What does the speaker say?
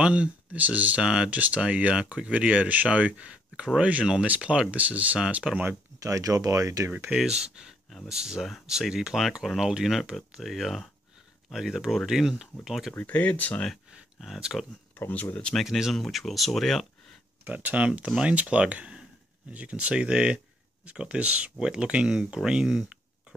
This is just a quick video to show the corrosion on this plug. This is as part of my day job, I do repairs. This is a CD player, quite an old unit, but the lady that brought it in would like it repaired, so it's got problems with its mechanism, which we'll sort out. But the mains plug, as you can see there, it's got this wet looking green